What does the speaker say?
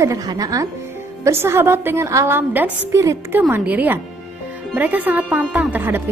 Kesederhanaan, bersahabat dengan alam, dan spirit kemandirian. Mereka sangat pantang terhadap.